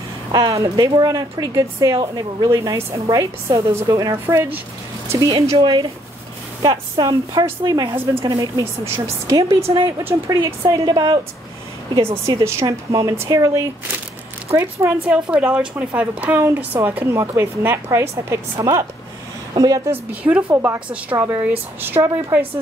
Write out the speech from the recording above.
They were on a pretty good sale and they were really nice and ripe, so those will go in our fridge to be enjoyed. Got some parsley. My husband's going to make me some shrimp scampi tonight, which I'm pretty excited about. You guys will see the shrimp momentarily. Grapes were on sale for $1.25 a pound, so I couldn't walk away from that price. I picked some up. And we got this beautiful box of strawberries. Strawberry prices